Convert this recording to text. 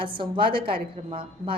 સંવાદ કાર્યક્રમમાં.